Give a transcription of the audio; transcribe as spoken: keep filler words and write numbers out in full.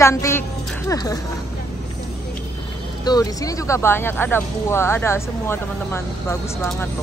Cantik. Tuh, di sini juga banyak, ada buah, ada semua teman-teman. Bagus banget loh.